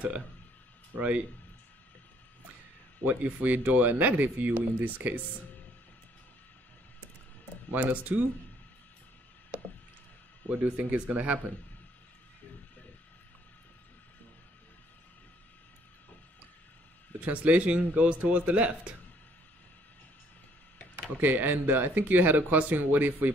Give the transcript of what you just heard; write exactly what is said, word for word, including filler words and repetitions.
Right? What if we draw a negative u in this case? Minus two. What do you think is gonna happen? The translation goes towards the left. Okay, and uh, I think you had a question, what if we